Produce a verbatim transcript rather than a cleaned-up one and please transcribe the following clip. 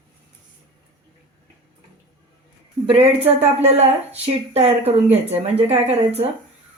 ब्रेडचं आता आपल्याला शीट तयार करून घ्यायचं आहे. म्हणजे काय करायचं?